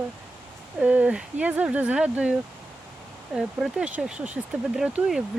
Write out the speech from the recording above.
Я завжди згадую про те, що якщо щось тебе дратує в